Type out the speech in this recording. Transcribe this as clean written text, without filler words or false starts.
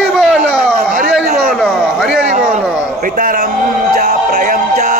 बोल, हरि हरि बोल, हरि हरि बोल। पितरं च प्रयं च।